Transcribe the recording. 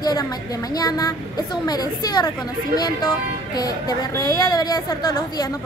Día de mañana es un merecido reconocimiento que en realidad debería de ser todos los días, ¿no?